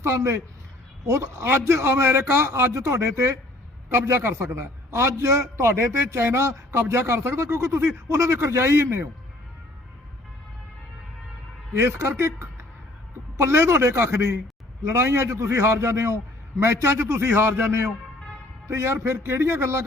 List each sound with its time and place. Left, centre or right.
0.0 s a man's voice: right
11.8 s speech: right
18.7 s speech: right